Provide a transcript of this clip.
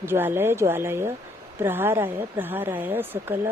ज्वालय ज्वालय प्रहाराय प्रहाराय सकल।